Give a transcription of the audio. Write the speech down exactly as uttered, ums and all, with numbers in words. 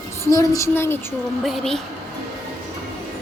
Suların içinden geçiyorum baby.